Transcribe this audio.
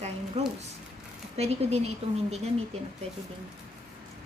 Tayong rose. Pwede ko din na itong hindi gamitin o pwede din.